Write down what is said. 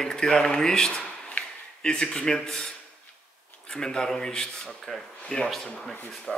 Em que tiraram isto e simplesmente remendaram isto. Ok, mostra-me como é que isso está.